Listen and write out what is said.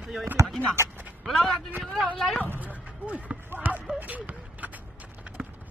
Akin na. Wala, wala, tumira na, layo. Uy.